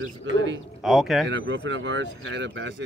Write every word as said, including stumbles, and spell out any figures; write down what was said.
Disability. Okay. And a girlfriend of ours had a basset.